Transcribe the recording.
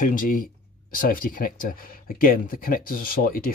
Tunze safety connector. Again, the connectors are slightly different.